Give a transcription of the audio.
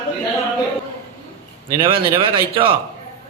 നിലവേ നിലവേ കഴിച്ചോ?